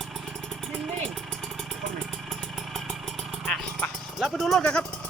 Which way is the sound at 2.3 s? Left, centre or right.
Centre.